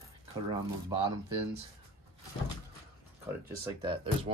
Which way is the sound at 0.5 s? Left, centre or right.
Centre.